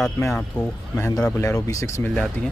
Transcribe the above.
साथ में आपको महिंद्रा बोलेरो B6 मिल जाती है।